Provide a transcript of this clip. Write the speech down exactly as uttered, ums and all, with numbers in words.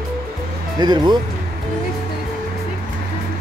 Nedir bu?